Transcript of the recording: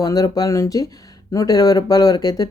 100 రూపాయల నుంచి 120 రూపాయల వరకు అయితే.